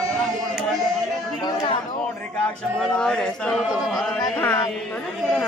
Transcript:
हाँ।